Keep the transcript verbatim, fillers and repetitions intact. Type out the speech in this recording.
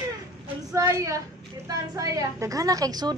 Ansaya. Ita ansaya. Daghan na kay.